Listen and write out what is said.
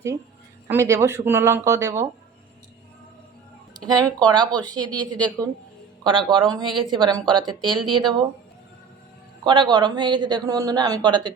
আমি দেবো শুকনো লঙ্কাও দেবো। এখানে আমি কড়া বসিয়ে দিয়েছি, দেখুন কড়া গরম হয়ে গেছে। এবার আমি কড়াতে তেল দিয়ে দেবো। কড়া গরম হয়ে গেছে, দেখুন বন্ধুরা, আমি কড়াতে।